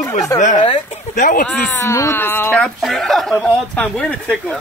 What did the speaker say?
Was that? Right? That was the smoothest capture of all time. Way to tickle.